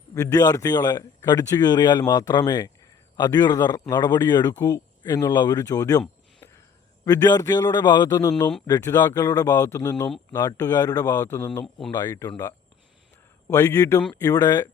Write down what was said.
വിദ്യാർത്ഥികളെ കടിച്ചു കീറിയാൽ മാത്രമേ അധികൃതർ നടപടിയെടുക്കൂ എന്നുള്ള ഒരു ചോദ്യം വിദ്യാർത്ഥികളുടെ ഭാഗത്തു നിന്നും രക്ഷിതാക്കളുടെ ഭാഗത്തു നിന്നും നാട്ടുകാരുടെ ഭാഗത്തു നിന്നും ഉണ്ടായിട്ടുണ്ട്. വൈകിട്ടും ഇവിടെ.